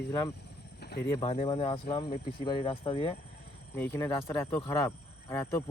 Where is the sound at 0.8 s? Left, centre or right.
Left.